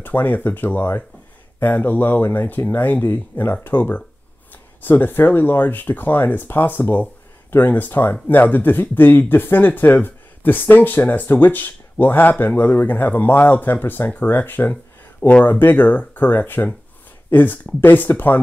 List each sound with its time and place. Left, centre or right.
0.0 s speech: left
14.7 s a sound: centre
15.6 s speech: left